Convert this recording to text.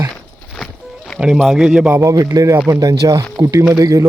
आणि मागे जे बाबा भेटलेले, आपण त्यांच्या कुटीमध्ये गेलो.